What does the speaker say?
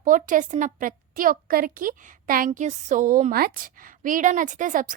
Support చేస్తున్న ప్రతి ఒక్కరికి thank you so much. Video నచ్చితే సబ్స్క్రైబ్.